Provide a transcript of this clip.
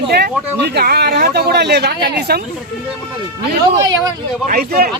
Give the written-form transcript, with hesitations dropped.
అంటే నీకు ఆ అర్హత కూడా లేదా కనీసం? అయితే.